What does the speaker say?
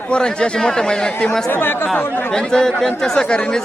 पोरांची अशी मोठ्या मैदानात टीम असते, त्यांच्या सहकार्याने.